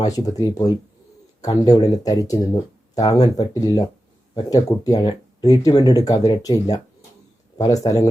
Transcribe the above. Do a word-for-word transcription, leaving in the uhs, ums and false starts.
ആശുപത്രിയിൽ പോയി. കണ്ട ഉടനെ തരിച്ചു നിന്നു. താങ്ങാൻ പറ്റില്ലല്ലോ, ഒറ്റ കുട്ടിയാണ്. ട്രീറ്റ്മെൻ്റ് എടുക്കാതെ രക്ഷയില്ല. പല സ്ഥലങ്ങളിൽ.